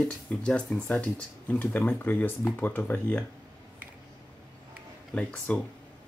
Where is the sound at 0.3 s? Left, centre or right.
Centre.